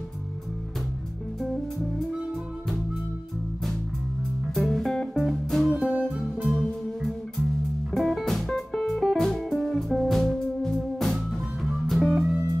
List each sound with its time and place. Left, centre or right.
1.4 s music: centre
4.6 s music: centre
5.8 s music: centre
6.2 s music: centre